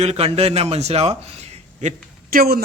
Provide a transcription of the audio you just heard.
കണ്ടു തന്നെ മനസ്സിലാവാം. ഏറ്റവും.